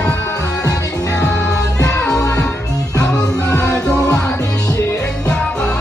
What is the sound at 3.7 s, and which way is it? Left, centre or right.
Music, centre.